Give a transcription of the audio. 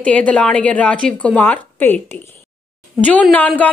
தேர்தல் ஆணையர் ராஜீவ்குமார் பேட்டி. ஜூன் 4ஆம்.